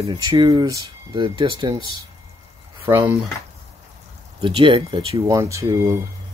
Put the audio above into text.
To choose the distance from the jig that you want to